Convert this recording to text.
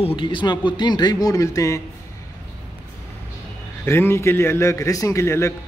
होगी। इसमें आपको 3 ड्राइव मोड मिलते हैं, रेनी के लिए अलग, रेसिंग के लिए अलग।